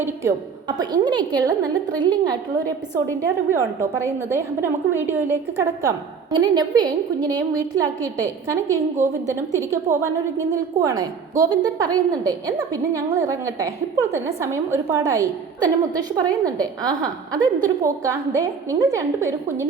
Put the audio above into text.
ആയിരിക്കും. അപ്പൊ ഇങ്ങനെയൊക്കെയുള്ള നല്ല ത്രില്ലിംഗ് ആയിട്ടുള്ള ഒരു എപ്പിസോഡിന്റെ റിവ്യൂ ആണ് കേട്ടോ പറയുന്നത്. അപ്പൊ നമുക്ക് വീഡിയോയിലേക്ക് കടക്കാം. അങ്ങനെ നവ്യയും കുഞ്ഞിനെയും വീട്ടിലാക്കിയിട്ട് കനകയും ഗോവിന്ദനും തിരികെ പോവാനൊരുങ്ങി നിൽക്കുവാണ്. ഗോവിന്ദൻ പറയുന്നുണ്ട്, എന്നാ പിന്നെ ഞങ്ങൾ ഇറങ്ങട്ടെ, ഇപ്പോൾ തന്നെ സമയം ഒരുപാടായി. തന്നെ മുത്തശ്ശി പറയുന്നുണ്ട്, ആഹാ അതെന്തൊരു പോക്കാ, ദേ നിങ്ങൾ രണ്ടുപേരും കുഞ്ഞിനെ